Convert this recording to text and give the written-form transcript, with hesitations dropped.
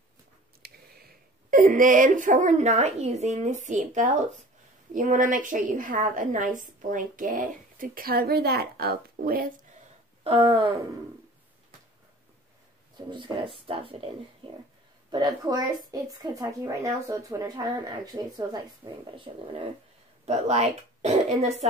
And then for we're not using the seat belts, you want to make sure you have a nice blanket to cover that up with. So I'm just going to stuff it in here. But of course, it's Kentucky right now, so it's wintertime. Actually, it feels like spring, but it's really winter. But like in the